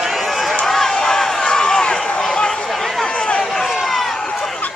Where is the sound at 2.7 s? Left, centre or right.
Centre.